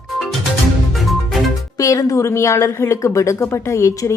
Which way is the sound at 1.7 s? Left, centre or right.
Left.